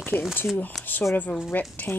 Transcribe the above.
Make it into sort of a rectangle.